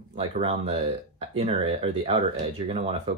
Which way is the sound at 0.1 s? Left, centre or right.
Centre.